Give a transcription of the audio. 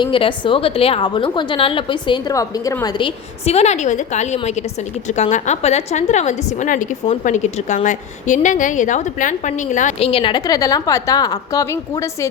அப்படிங்கிற சோகத்திலே அவளும் கொஞ்ச நாளில் போய் சேர்ந்துருவா அப்படிங்கிற மாதிரி சிவனாண்டி வந்து காளியம்மா கிட்ட சொல்லிக்கிட்டு இருக்காங்க. அப்போதான் சந்திரா வந்து சிவனாண்டிக்கு ஃபோன் பண்ணிக்கிட்டு இருக்காங்க. என்னங்க ஏதாவது பிளான் பண்ணீங்களா? இங்கே நடக்கிறதெல்லாம் பார்த்தா அக்காவையும் கூட சேர்த்து